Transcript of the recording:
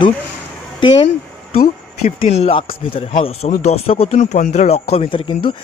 10 to 15 lakhs ଭିତରେ। ହଁ ଦର୍ଶକ ବନ୍ଧୁ, 10 କତୁରୁ 15 ଲକ୍ଷ ଭିତରେ କିନ୍ତୁ।